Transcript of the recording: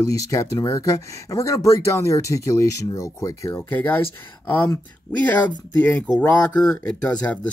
Release Captain America, and we're going to break down the articulation real quick here, okay, guys? We have the ankle rocker. It does have the